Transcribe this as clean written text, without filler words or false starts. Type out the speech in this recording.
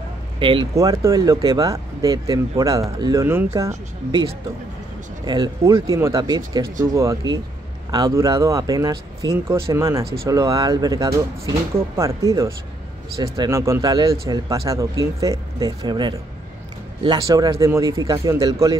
El cuarto en lo que va de temporada, lo nunca visto. El último tapiz que estuvo aquí ha durado apenas 5 semanas y solo ha albergado 5 partidos. Se estrenó contra el Elche el pasado 15 de febrero. Las obras de modificación del Coliseo.